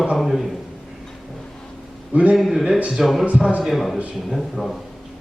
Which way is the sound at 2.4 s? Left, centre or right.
Centre.